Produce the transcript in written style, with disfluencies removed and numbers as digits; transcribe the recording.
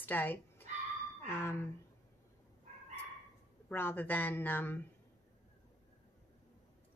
Day, rather than